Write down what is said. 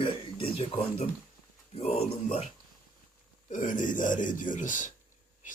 Gece kondum. Bir oğlum var. Öyle idare ediyoruz.